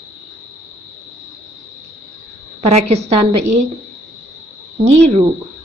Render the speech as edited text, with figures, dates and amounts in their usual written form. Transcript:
Para Khristan ba ïeit, ngi ruh.